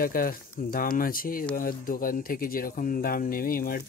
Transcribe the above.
টাকা দাম আছে। এবার দোকান থেকে যেরকম দাম নেবে এমআরপি।